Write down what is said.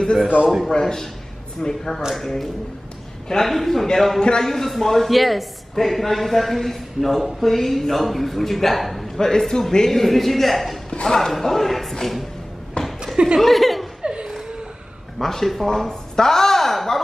This gold brush to make her heart area. Can I give you some ghetto? Can I use a smaller? Yes. Babe, can I use that, please? No. Please? No, use what you got. But it's too big. Use what you got. I'm about to go ask me. My shit falls. Stop! Why